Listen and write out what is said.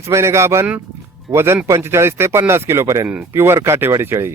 महिने गाभण, वजन 45 ते 50 किलोपर्यंत, प्युअर काठेवाडी शेळी.